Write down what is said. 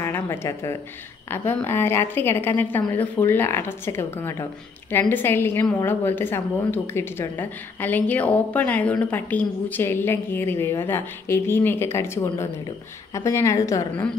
കാണാൻ പറ്റാത്തത്. അപ്പം രാത്രി കിടക്കാൻ നേരത്ത് നമ്മളിത് ഫുള്ള് അടച്ചൊക്കെ വെക്കും കേട്ടോ. രണ്ട് സൈഡിൽ ഇങ്ങനെ മുള പോലത്തെ സംഭവം തൂക്കിയിട്ടിട്ടുണ്ട്. അല്ലെങ്കിൽ ഓപ്പൺ ആയതുകൊണ്ട് പട്ടിയും പൂച്ചയും എല്ലാം കയറി വരും. അതാ എലീനെയൊക്കെ കടിച്ച് കൊണ്ടുവന്നിടും. അപ്പം ഞാനത് തുറന്നു.